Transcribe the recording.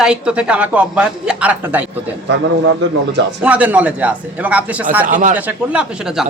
দায়িত্ব থেকে আমাকে অব্যাহতি দিয়ে আর একটা দায়িত্ব দেন। তার মানে ওনাদের নলেজ আছে। ওনাদের নলেজে আছে এবং আপনি সে স্যারকে জিজ্ঞাসা করলে আপনি সেটা জানতে।